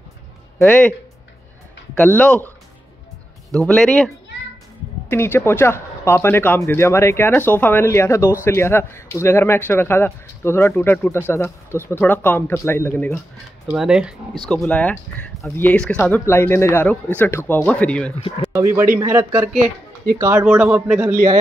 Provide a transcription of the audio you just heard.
ए कल्लो धूप ले रही है। नीचे पहुंचा, पापा ने काम दे दिया हमारे। क्या है ना, सोफ़ा मैंने लिया था, दोस्त से लिया था, उसके घर में एक्स्ट्रा रखा था, तो थोड़ा टूटा टूटा सा था, तो उसमें थोड़ा काम था प्लाई लगने का, तो मैंने इसको बुलाया है। अब ये इसके साथ में प्लाई लेने जा रहा हूँ, इसे ठुकवाऊंगा फ्री में। अभी बड़ी मेहनत करके ये कार्डबोर्ड हम अपने घर ले आए।